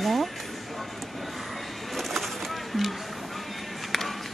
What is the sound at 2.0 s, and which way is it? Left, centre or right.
Pigeon, centre.